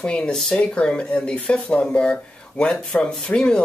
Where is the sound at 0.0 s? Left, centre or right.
Centre.